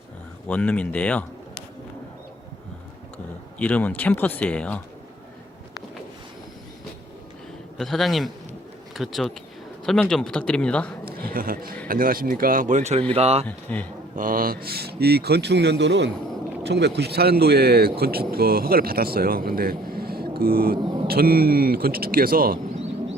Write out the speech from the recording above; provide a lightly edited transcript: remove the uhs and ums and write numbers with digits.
원룸인데요. 그 이름은 캠퍼스예요. 사장님 그쪽 설명 좀 부탁드립니다. 안녕하십니까, 모현철입니다. 예. 이 건축 연도는 1994년도에 건축 허가를 받았어요. 그런데 그 전 건축주께서